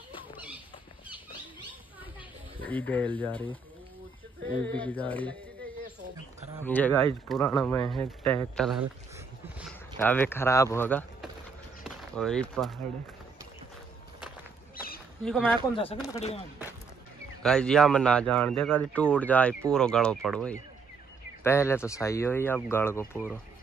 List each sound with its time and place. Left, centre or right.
2.6 s speech: centre
4.7 s speech: centre
6.6 s speech: centre
11.8 s a sound: centre
15.2 s speech: centre
15.7 s speech: centre
17.4 s speech: centre
23.1 s speech: centre